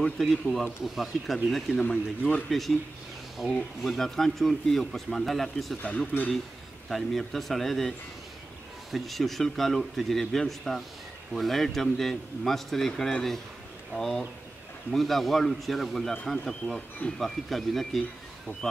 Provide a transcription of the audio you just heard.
ته دې په وفاقي کابینه کې نمایندګي ورکړی شي. او ګلداد خان چونکې یو پسمانده علاقې سره تعلق لري، تعلیم یافته سړی دی، 20 کالو تجربه هم شته، پولایټ هم دی، ماستر یې کړی دی. او موږ دا غواړو چې یاره ګلداد خان ته په وفاقي کابینه کې.